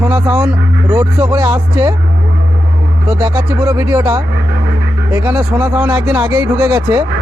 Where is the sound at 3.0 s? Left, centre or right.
Centre.